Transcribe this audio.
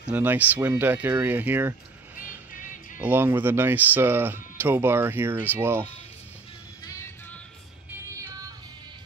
And a nice swim deck area here, along with a nice tow bar here as well.